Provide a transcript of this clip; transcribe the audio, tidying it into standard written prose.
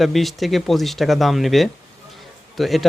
20 থেকে 25 টাকা দাম নেবে। তো এটা।